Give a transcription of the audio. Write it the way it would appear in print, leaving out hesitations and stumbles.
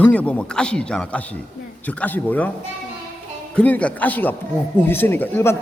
등에 보면 가시 있잖아, 가시. 저 가시 보여? 그러니까 가시가 푹푹 있으니까 일반.